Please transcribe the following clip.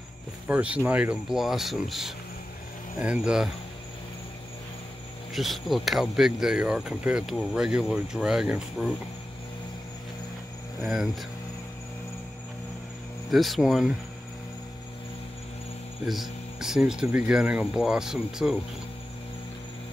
The first night of blossoms, and just look how big they are compared to a regular dragon fruit. And this one seems to be getting a blossom too.